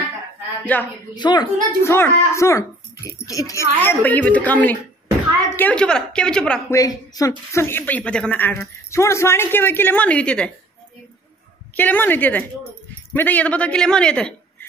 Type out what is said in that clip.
जा सुन सुन सुन, ये भैया भी तो काम नहीं। के भी चुप रहा, के भी चुप रहा, वे सुन सुन, ये भैया पता मैं आया। सुन स्वाणी के के लिए मन हुई ते, के लिए मन हुई ते, मैं तो ये तो पता के लिए मन हुई ते।